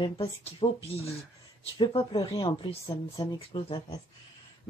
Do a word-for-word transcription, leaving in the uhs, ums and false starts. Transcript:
Même pas ce qu'il faut, puis je peux pas pleurer en plus, ça, ça m'explose la face.